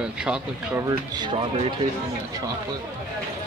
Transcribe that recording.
Chocolate covered strawberry tasting that chocolate.